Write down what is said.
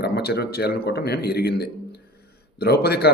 బ్రహ్మచర్యం చేయాలనుకోవటం నేను ఎరిగిందే. ద్రౌపది.